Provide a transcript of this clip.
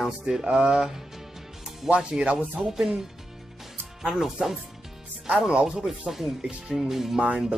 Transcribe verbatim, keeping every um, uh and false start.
It. Uh, watching it, I was hoping, I don't know, some, I don't know, I was hoping for something extremely mind-blowing.